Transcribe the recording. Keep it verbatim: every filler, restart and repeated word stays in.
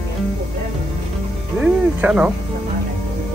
Ih, quer não.